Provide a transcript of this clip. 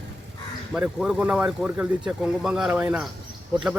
మరి కోరుకున్న వారి కోరికలు తీర్చే కొంగు బంగారం అయిన పుట్ల.